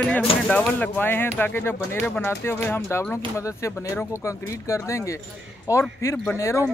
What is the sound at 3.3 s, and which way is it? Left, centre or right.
Speech, left.